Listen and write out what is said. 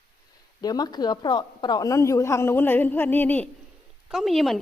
เดี๋ยวมะเขือเปราะเปราะนั่นอยู่ทางนู้นเลยเพื่อนๆนี่ก็มีเหมือน